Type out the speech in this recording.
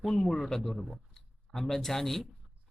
কোন মূল্যটা ধরবো? আমরা জানি।